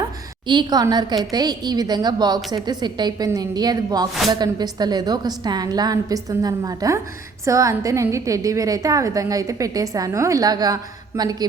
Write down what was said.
ఈ కార్నర్కి అయితే ఈ విధంగా బాక్స్ అయితే సెట్ అయిపోయిందండి. అది బాక్స్లా కనిపిస్తలేదు, ఒక స్టాండ్లా అనిపిస్తుంది అనమాట. సో అంతేనండి, టెడ్డీ బేర్ అయితే ఆ విధంగా అయితే పెట్టేశాను. ఇలాగా మనకి.